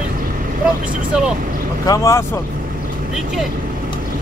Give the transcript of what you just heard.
Propisi u selo. Pa kamo asfalt? Biće.